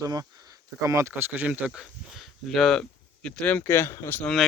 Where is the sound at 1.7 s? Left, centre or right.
Centre.